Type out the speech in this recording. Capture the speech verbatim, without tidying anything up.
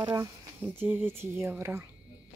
девять евро.